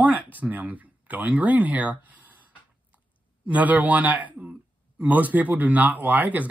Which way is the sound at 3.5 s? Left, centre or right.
Right.